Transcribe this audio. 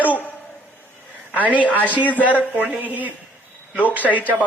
करू. आणि अशी जर कोणीही लोकशाहीच्या.